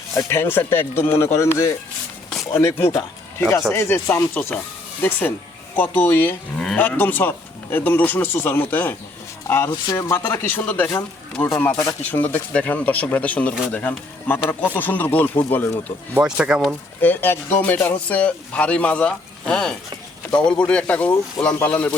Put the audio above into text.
আর ঠ্যাং সাইডটা একদম মনে করেন যে অনেক মোটা, ঠিক আছে। এই যে চামচোচা দেখছেন কত ইয়ে, একদম সফট, একদম রসুনের চোচার মতো। হ্যাঁ, আর হচ্ছে মাথাটা কি সুন্দর দেখান, গরুটার মাথাটা কি সুন্দর দেখান দর্শক ভাইদের, সুন্দর করে দেখান মাথাটা কত সুন্দর গোল ফুটবলের মতো। বয়সটা কেমন? এর একদম এটার হচ্ছে ভারী মাজা, হ্যাঁ, ডবল বডির একটা গরু, ওলান পালানের।